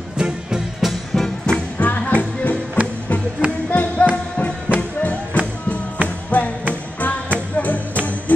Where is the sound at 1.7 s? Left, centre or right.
Left.